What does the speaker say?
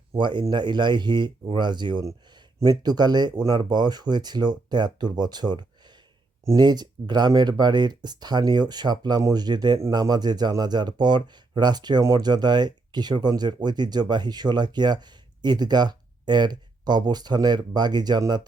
ওয়া ইন্না ইলাইহি রাজিউন। মৃত্যুকালে ওনার বয়স হয়েছিল ৭৩ বছর। নিজ গ্রামের বাড়ির স্থানীয় শাপলা মসজিদে নামাজে জানাজার পর রাষ্ট্রীয় মর্যাদায় কিশোরগঞ্জের ঐতিহ্যবাহী শোলাকিয়া ঈদগাহ এর কবরস্থানের বাগি জান্নাতে।